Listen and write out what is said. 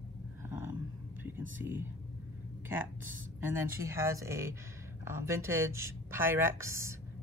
If you can see cats. And then she has a vintage Pyrex.